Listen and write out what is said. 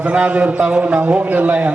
ಭಜನಾದು ಇರ್ತಾವು, ನಾವು ಹೋಗ್ಲಿಲ್ಲ.